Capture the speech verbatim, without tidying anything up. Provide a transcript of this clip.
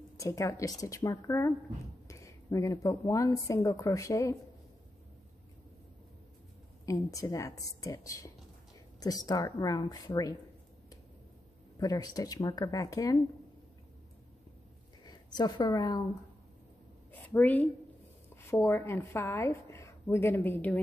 Take out your stitch marker. We're gonna put one single crochet into that stitch to start round three. Put our stitch marker back in. So for round three, four, and five, we're gonna be doing